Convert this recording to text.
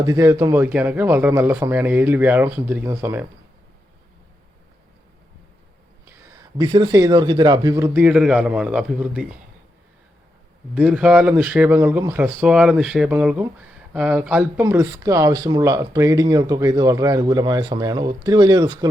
ആതിഥേയത്വം വഹിക്കാനൊക്കെ വളരെ നല്ല സമയമാണ്. 7-ൽ വ്യാഴം സഞ്ചരിക്കുന്ന സമയം. ബിസിനസ് ചെയ്യുന്നവർക്ക് ഇതൊരു അഭിവൃദ്ധിയുടെ ഒരു കാലമാണ്. അഭിവൃദ്ധി, ദീർഘകാല നിക്ഷേപങ്ങൾക്കും ഹ്രസ്വകാല നിക്ഷേപങ്ങൾക്കും അല്പം റിസ്ക് ആവശ്യമുള്ള ട്രേഡിങ്ങുകൾക്കൊക്കെ ഇത് വളരെ അനുകൂലമായ സമയമാണ്. ഒത്തിരി വലിയ റിസ്ക്.